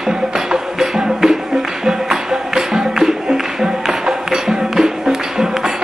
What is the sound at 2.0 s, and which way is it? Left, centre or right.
Music, centre.